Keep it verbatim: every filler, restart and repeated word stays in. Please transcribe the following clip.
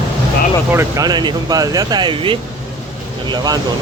ચાલો, થોડીક ધાણાની સંભાળ લેતા આવી એટલે વાંધો.